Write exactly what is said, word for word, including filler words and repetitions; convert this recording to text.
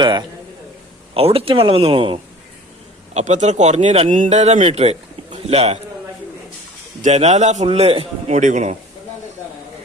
അവിടുത്തെ വെള്ളം വന്നു. അപ്പൊ എത്ര കുറഞ്ഞ് രണ്ടര മീറ്റർ അല്ലേ? ജനാല ഫുള്ള് മൂടിക്കണു.